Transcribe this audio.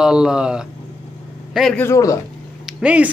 Allah. Herkes orada. Neyse.